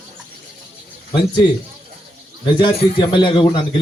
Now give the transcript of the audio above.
మంచి మెజార్టీ ఇచ్చి ఎమ్మెల్యేగా కూడా నన్ను.